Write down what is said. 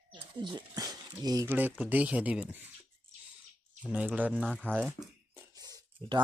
এইগুলো একটু দেখে দিবেন যেন এগুলো না খায়। এটা।